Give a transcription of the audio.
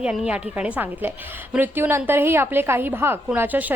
यांनी या ठिकाणी सांगितले. मृत्यूनंतरही आपले काही भाग कुणाच्या